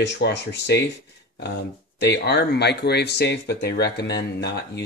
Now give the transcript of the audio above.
Dishwasher safe. They are microwave safe, but they recommend not